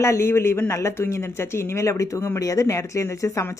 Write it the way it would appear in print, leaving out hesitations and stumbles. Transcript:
Leave லீவுன்னு நல்லா தூங்கி எழுந்திரிச்சாச்சு. இனிமேல் அப்படி தூங்க முடியாது. நேரத்துல எழுந்திரிச்சு சமைச்சு.